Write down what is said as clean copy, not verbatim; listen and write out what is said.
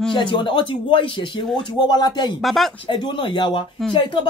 Ṣé ti ọ̀nà wọ́n ti wọ́ ìṣẹ̀ṣe, ó ti wọ́ wá látẹ̀yìn. Ẹjọ́ náà yá wa ṣé ìtàn.